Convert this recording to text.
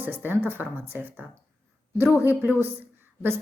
Асистента фармацевта. Другий плюс.